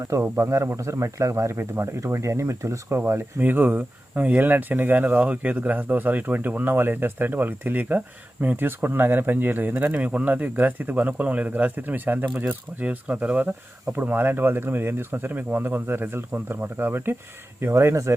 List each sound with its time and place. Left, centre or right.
0.3 s speech: right
3.0 s speech: right